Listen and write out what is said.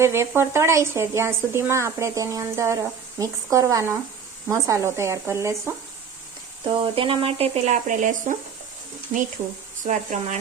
Wafer તળાય છે ત્યાં સુધીમાં આપણે તેની અંદર મિક્સ કરવાનો મસાલો તૈયાર કરી લેશું. તો તેના માટે પહેલાં આપણે લેશું મીઠું સ્વાદ પ્રમાણે.